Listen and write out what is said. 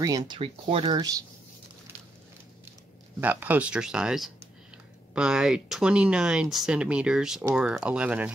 3 3/4, about poster size, by 29 centimeters or 11.5